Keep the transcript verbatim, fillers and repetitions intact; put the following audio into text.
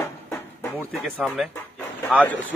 मूर्ति के सामने। आज।